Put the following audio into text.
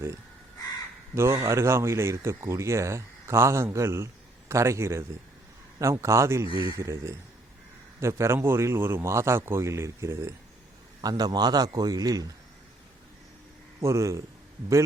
இதோ அருகாமையில் இருக்கக்கூடிய காகங்கள் கரைகிறது, நம் காதில் விழுகிறது. இந்த பெரம்பூரில் ஒரு மாதா கோயில் இருக்கிறது. அந்த மாதா கோயிலில் ஒரு பெல்.